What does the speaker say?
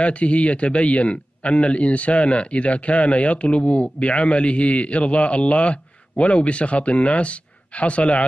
يتبين أن الإنسان إذا كان يطلب بعمله إرضاء الله ولو بسخط الناس حصل.